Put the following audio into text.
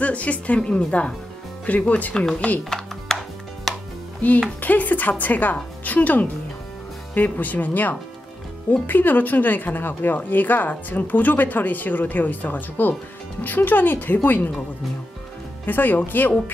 시스템입니다. 그리고 지금 여기 이 케이스 자체가 충전기예요. 여기 보시면요, 5핀으로 충전이 가능하고요. 얘가 지금 보조 배터리식으로 되어 있어가지고 지금 충전이 되고 있는 거거든요. 그래서 여기에 5핀